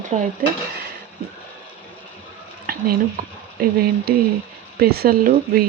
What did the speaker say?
అయితే నేను ఇవేంటి పెసళ్ళు,